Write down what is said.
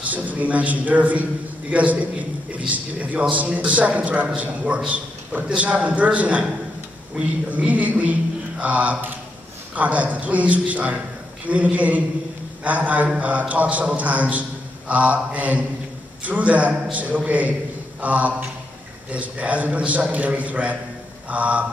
Simply mentioned Durfee. You guys, if you all seen it, the second threat was even worse. But this happened Thursday night. We immediately contacted the police. We started communicating. Matt and I talked several times, and through that, we said, okay, there hasn't been a secondary threat.